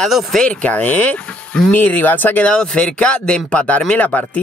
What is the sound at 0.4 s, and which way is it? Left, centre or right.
Speech, left.